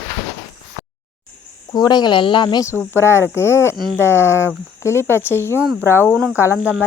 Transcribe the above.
கூடைகள் எல்லாமே சூப்பராக இருக்குது. இந்த கிளிப்பச்சையும் ப்ரௌனும் கலந்த மாதிரி.